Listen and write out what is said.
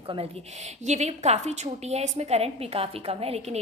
को मिल रही है। ये वेव काफ़ी छोटी है, इसमें करंट भी काफ़ी कम है, लेकिन।